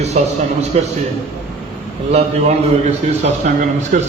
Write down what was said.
ಸಾಷ್ಟಾಂಗ ನಮಸ್ಕರಿಸಿ, ಎಲ್ಲ ದಿವಾನದವರಿಗೆ ಶ್ರೀ ಸಾಷ್ಟಾಂಗ ನಮಸ್ಕರಿಸಿ.